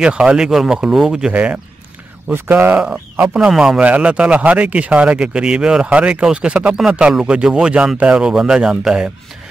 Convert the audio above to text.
कि खालिक और मखलूक जो है उसका अपना मामला है। अल्लाह ताला हर एक इशारा के करीब है और हर एक का उसके साथ अपना ताल्लुक़ है, जो वो जानता है और वो बंदा जानता है।